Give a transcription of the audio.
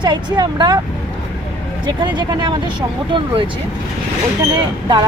চাইছি আমরা যেখানে যেখানে আমাদের সংগঠন রয়েছে ওইখানে দাঁড়া।